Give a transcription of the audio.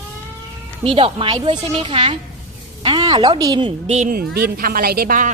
มีดอกไม้ด้วยใช่ไหมคะ แล้วดินทำอะไรได้บ้าง